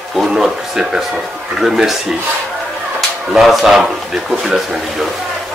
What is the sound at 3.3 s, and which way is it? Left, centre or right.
Speech, centre.